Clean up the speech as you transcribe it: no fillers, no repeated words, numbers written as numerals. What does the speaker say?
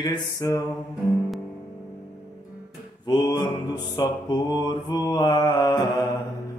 Direção, voando só por voar.